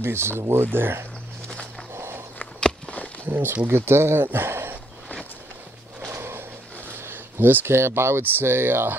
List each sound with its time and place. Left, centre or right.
0.0 s speech: right
0.7 s speech: right
2.0 s walk: right
3.3 s speech: right
3.7 s speech: right
6.1 s a sound: right
7.0 s speech: right